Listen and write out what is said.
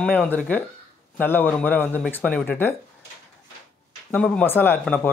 செம்மையாக வந்திருக்கு. நல்லா ஒரு முறை வந்து மிக்ஸ் பண்ணி விட்டுட்டு நம்ம இப்போ மசாலா ஆட் பண்ண போகிறோம்.